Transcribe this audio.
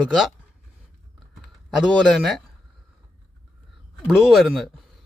കൊടുക്കുക. അതുപോലെ തന്നെ ബ്ലൂ വരുന്നത്.